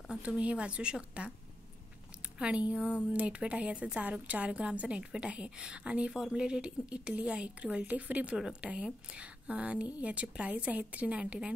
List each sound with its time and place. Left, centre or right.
0.1 s a woman's voice: right
2.3 s a woman's voice: right